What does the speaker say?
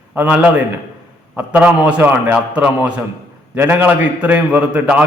അത് നല്ലത് തന്നെ. അത്ര മോശമാണ്, അത്ര മോശം. ജനങ്ങളൊക്കെ ഇത്രയും വെറുത്തിട്ട് ആ.